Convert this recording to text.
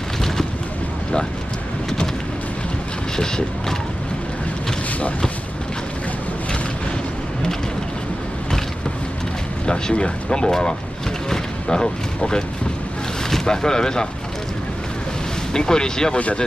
来，谢谢。来，来收起来，拢无啊嘛。来好，OK。来，过来欲啥？恁过年时也无食这。